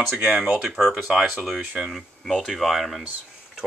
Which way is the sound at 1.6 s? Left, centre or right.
Right.